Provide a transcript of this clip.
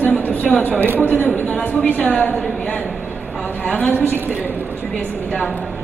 부산모터쇼 저희 포드는 우리나라 소비자들을 위한 다양한 소식들을 준비했습니다.